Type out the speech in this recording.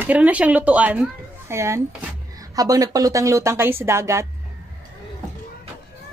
Meron na siyang lutuan. Ayan. Habang nagpalutang-lutang kayo sa dagat.